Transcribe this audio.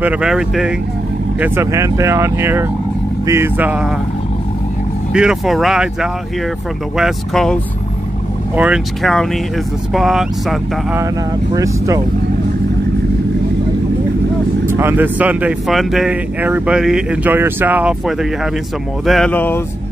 Bit of everything. Get some gente on here. These beautiful rides out here from the West Coast. Orange County is the spot. Santa Ana, Bristow. On this Sunday fun day, everybody enjoy yourself, whether you're having some Modelo's,